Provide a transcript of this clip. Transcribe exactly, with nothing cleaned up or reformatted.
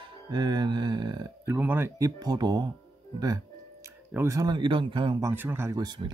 에, 일본말은 잇포도인데 여기서는 이런 경영 방침을 가지고 있습니다.